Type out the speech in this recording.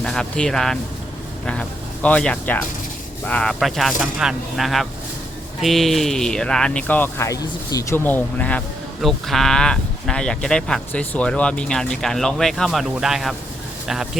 นะครับที่ร้าน นะครับ ก็อยากจะ ประชาสัมพันธ์นะครับ ที่ร้านนี้ก็ขาย 24 ชั่วโมงนะครับ ลูกค้านะอยากจะได้ผักสวยๆหรือว่ามีงานมีการลองแวะเข้ามาดูได้ครับนะครับที่